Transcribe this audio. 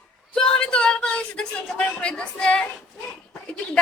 ছবি তোলার কথা হইছে, দেখছেন ক্যামেরা ঘুরাইতেছে। একটু।